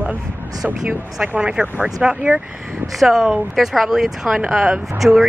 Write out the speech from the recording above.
Love. So cute. It's like one of my favorite parts about here. So there's probably a ton of jewelry.